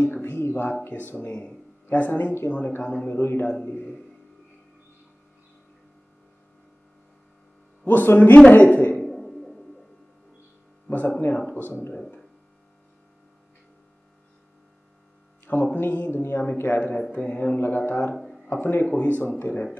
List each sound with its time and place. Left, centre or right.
0.2 s a sound: left
0.8 s speech: left
1.9 s speech: left
2.7 s speech: left
3.1 s speech: left
3.6 s speech: left
7.8 s speech: left
9.0 s a sound: centre
10.9 s speech: left
15.4 s speech: left
17.1 s speech: left
17.6 s speech: left
18.1 s a sound: centre
18.5 s speech: left